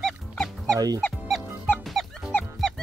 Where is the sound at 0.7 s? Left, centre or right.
Right.